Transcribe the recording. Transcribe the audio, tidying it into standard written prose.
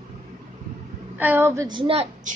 I hope it's not.